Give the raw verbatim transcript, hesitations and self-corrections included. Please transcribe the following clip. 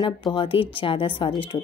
बहुत ही ज़्यादा स्वादिष्ट होता है।